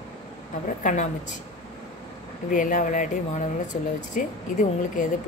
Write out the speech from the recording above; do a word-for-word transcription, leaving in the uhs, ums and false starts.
அப்புறம் கண்ணாமூச்சி. இப்படி எல்லா விளையாட்டையும் மாணவர்களும் சொல்ல வச்சுட்டு இது உங்களுக்கு எது.